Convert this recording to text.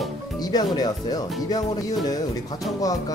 입양을 해왔어요. 입양을 한 이유는 우리 과천과학관.